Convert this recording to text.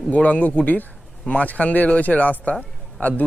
গৌরাঙ্গ কুটির, মাঝখান দিয়ে রয়েছে রাস্তা, আর দু